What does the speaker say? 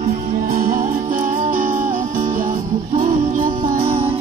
Punya harta, yang ku punya.